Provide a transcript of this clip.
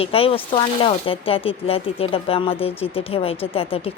काही वस्तू आणल्या होत्या त्या तिथल्या तिथे डब्यामध्ये जिथे ठेवायच्या त्या त्या ठिकाणी.